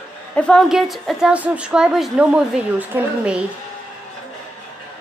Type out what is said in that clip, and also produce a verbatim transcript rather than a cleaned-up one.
If I don't get a thousand subscribers, no more videos can be made.